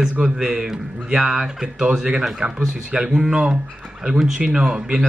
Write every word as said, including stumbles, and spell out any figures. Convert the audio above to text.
De ya que todos lleguen al campus y si alguno, algún chino viene.